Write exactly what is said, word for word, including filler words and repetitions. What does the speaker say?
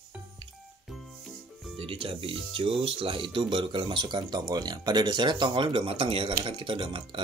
Jadi cabai hijau, setelah itu baru kalian masukkan tongkolnya. Pada dasarnya tongkolnya udah matang ya, karena kan kita udah mat-,